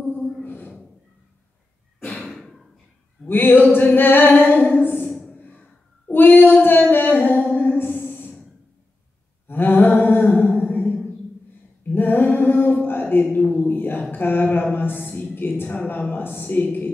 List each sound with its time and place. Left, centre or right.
0.4 s gasp: left
2.2 s a sound: centre
3.3 s singing: left
5.3 s a sound: left
6.1 s female singing: left
7.5 s music: left
9.5 s a sound: left
14.1 s a woman's voice: left
16.1 s singing: left